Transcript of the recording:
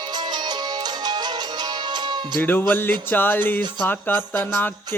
ಬಿಡುವಲ್ಲಿ ಚಾಳಿ ಸಾಕಾತನಾಕೆ.